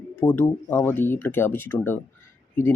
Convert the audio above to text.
പൊതു അവധി പ്രഖ്യാപിച്ചിട്ടുണ്ട്.